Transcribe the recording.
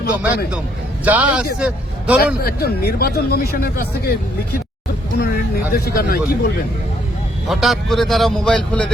একদম একদম যা আসছে। ধরুন একজন নির্বাচন কমিশনের কাছ থেকে লিখিত কোনো নির্দেশিকা নাই, কি বলবেন? হঠাৎ করে তারা মোবাইল খুলে।